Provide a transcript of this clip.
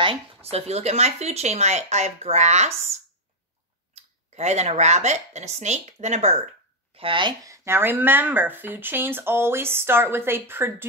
So if you look at my food chain, I have grass, okay, then a rabbit, then a snake, then a bird, okay? Now remember, food chains always start with a producer.